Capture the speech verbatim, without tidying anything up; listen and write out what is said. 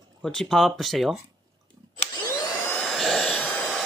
こっちパワーアップしてるよ。